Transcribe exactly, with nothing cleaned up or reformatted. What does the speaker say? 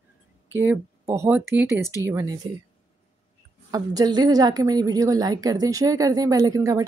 कि बहुत ही टेस्टी ये बने थे। अब जल्दी से जाके मेरी वीडियो को लाइक कर दें, शेयर कर दें, बेल आइकन का बटन।